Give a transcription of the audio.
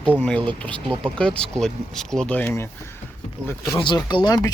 Повний електросклопакет, складаємо електрозеркала.